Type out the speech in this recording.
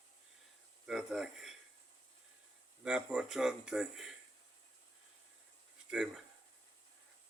To tak, na początek w tym.